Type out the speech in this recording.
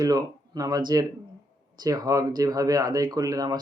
নামাজের যে হক, যেভাবে আদায় করলে নামাজ।